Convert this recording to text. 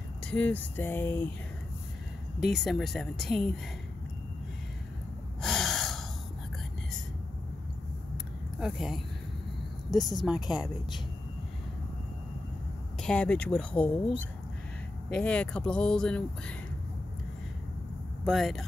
Tuesday, December 17th. Oh my goodness. Okay, this is my cabbage. Cabbage with holes. They had a couple of holes in them, but